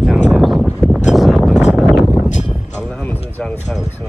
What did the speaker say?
Canlar. Əziz Allah'ımızın canı sağ olsun.